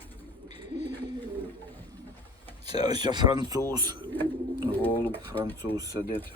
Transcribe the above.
Це ось француз. Голуб француз сидить.